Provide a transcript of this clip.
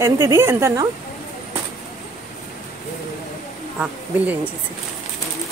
ఎంత ఇది? ఎంతన్నా? బిల్ చేయించేసి.